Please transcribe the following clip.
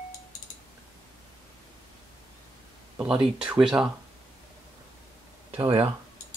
Bloody Twitter. Tell ya.